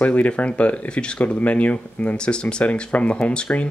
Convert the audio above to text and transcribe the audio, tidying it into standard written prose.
Slightly different, but if you just go to the menu and then system settings from the home screen,